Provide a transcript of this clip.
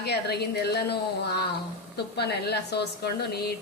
ಹಾಗೆ ಅದ್ರಾಗಿಂದ ಎಲ್ಲನೂ ಆ ತುಪ್ಪನೆಲ್ಲ ಸೋಸ್ಕೊಂಡು ನೀಟಾಗಿ.